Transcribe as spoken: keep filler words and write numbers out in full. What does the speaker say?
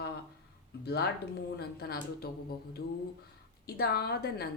Blood Moon ಅಂತನಾದರೂ ತಗೋಬಹುದು. ಇದಾದ ನಂತರ.